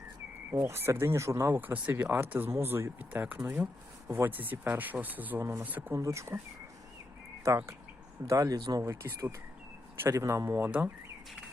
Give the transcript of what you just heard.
О, в середині журналу красиві арти з музою і текною в одязі першого сезону, на секундочку. Так, далі знову якісь тут чарівна мода.